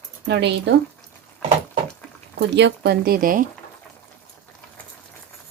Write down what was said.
ನೋಡಿ, ಇದು ಕುದಿಯೋಕೆ ಬಂದಿದೆ.